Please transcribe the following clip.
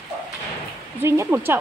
Duy nhất một chậu.